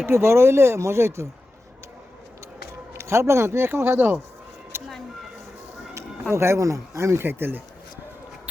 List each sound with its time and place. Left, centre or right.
0.0 s speech: right
2.9 s speech: right
4.7 s a sound: right
6.3 s speech: right
7.3 s speech: right